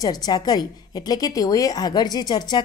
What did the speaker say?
ચર્ચા કરી, એટલે કે તેઓએ આગળ જે ચર્ચા